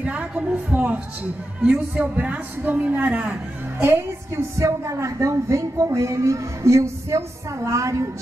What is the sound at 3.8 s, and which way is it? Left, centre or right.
A woman's voice, right.